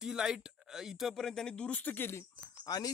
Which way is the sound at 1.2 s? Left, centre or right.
Centre.